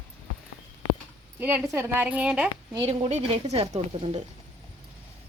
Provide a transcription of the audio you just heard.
ഈ 2 ചെറുനാരങ്ങേന്റെ നീരും കൂടി ഇതിലേക്ക് ചേർത്ത് കൊടുക്കുന്നുണ്ട്.